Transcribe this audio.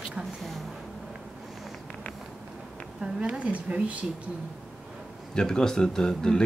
Can't tell. But I realize it's very shaky. Yeah, because the leg.